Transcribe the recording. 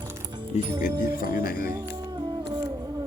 21 22อยู่ไหนเอ่ย